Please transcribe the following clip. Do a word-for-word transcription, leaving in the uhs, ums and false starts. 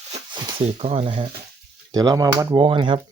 สิบสี่ ก้อนนะฮะ เดี๋ยวเรามาวัดโวลต์กันครับ